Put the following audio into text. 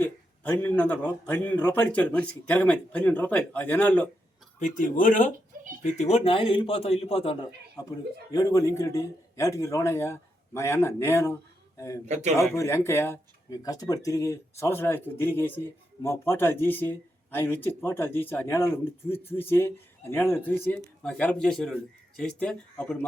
1200 12 రూపాయలు ఇచ్చారు మనిషికి తిరగమని 12 రూపాయలు. ఆ జనాల్లో ప్రతి ఓడు నాయన వెళ్ళిపోతా వెళ్ళిపోతా ఉన్నారు. అప్పుడు ఏడుగోలు ఇంకిరెడ్డి, ఏటగిరి రమణయ్య, మా అన్న, నేను, రావుపూరి వెంకయ్య, మేము కష్టపడి తిరిగి సంవత్సరానికి తిరిగేసి మా పోటాలు తీసి, ఆయన వచ్చి పోటాలు తీసి ఆ నీళ్ళలో ఉండి చూసి చూసి ఆ నీళ్ళలో చూసి మాకు హెల్ప్ చేసేవాళ్ళు. చేస్తే అప్పుడు.